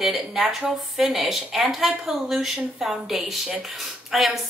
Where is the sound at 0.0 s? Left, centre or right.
Centre.